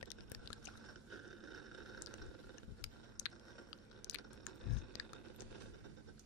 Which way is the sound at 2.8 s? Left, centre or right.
Left.